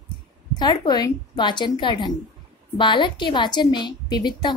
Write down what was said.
Third point, वाचन का ढंग। बालक के वाचन में विविधता।